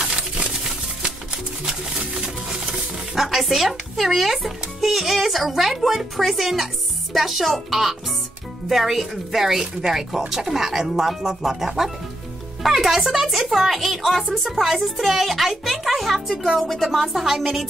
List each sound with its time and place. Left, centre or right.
0.1 s music: right
3.2 s a child's voice: centre
8.6 s a child's voice: centre